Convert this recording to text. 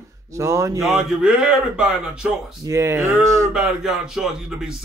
It's on you. God give everybody a choice. Yes. Everybody got a choice either be